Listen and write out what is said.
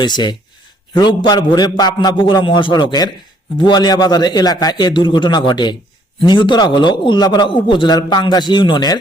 হয়েছে। রোববার ভোরে পাবনা বগুড়া মহাসড়কের বোয়ালিয়া বাজার এলাকায় এ দুর্ঘটনা ঘটে। নিহতরা হল উল্লাপাড়া উপজেলার পাঙ্গাসী ইউনিয়নের।